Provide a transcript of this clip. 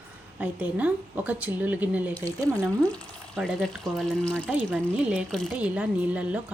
అయితేనా ఒక చిల్లులు గిన్నెలేకైతే మనము వడగట్టుకోవాలన్నమాట ఇవన్నీ. లేకుంటే ఇలా నీళ్ళల్లో.